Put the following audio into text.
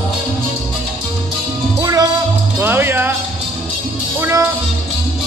1, todavía. 1.